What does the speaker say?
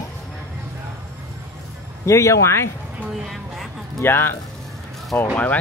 Nhiêu vậy ngoại? 10.000 bạc. Dạ. Ồ, ngoại bán.